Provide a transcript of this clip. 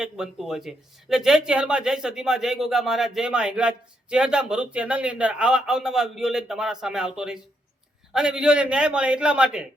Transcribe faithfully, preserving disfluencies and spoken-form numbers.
બનતું હોય છે. એટલે જય ચેહરમાં, જય સતીમાં, જય ગોગા મહારાજ, જય માં હિંગળાજ. ચેહરધામ ભરૂચ ચેનલની અંદર આવા અવનવા વિડીયો લઈને તમારા સામે આવતો રહીશ અને વિડીયોને ન્યાય મળે એટલા માટે.